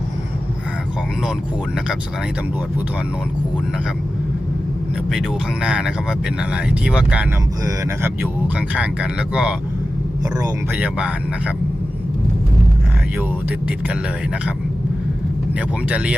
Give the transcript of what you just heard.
ของโนนคูนนะครับ สถานีตำรวจภูธรโนนคูนนะครับ เดี๋ยวไปดูข้างหน้านะครับว่าเป็นอะไรที่ว่าการอำเภอนะครับ อยู่ข้างๆกัน แล้วก็ โรงพยาบาลนะครับ อยู่ติดๆกันเลยนะครับ เดี๋ยวผมจะเลี้ยว